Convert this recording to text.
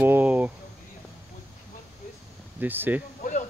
Vou descer.